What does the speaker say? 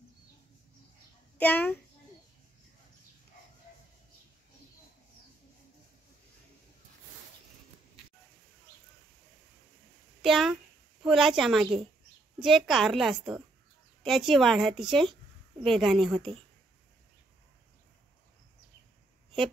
त्या फुलाच्या मागे जे कारलं असतं त्याची वाढ अतिशय वेगाने होते. हे.